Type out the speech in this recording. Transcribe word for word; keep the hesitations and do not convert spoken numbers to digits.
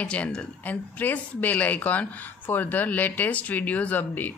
Channel and press bell icon for the latest videos update.